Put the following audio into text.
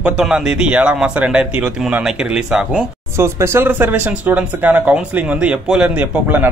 31ஆம் தேதி 7ஆம் மாதம் 2023 அன்னைக்கு ரிலீஸ் ஆகும். So special reservation ஸ்டூடெண்ட்ஸுக்கான counselling வந்து எப்போலேருந்து எப்போக்குள்ள